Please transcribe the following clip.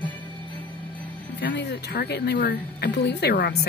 I found these at Target and they were, I believe they were on sale.